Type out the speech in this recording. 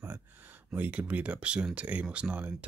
Man, where you could read that pursuant to Amos 9 and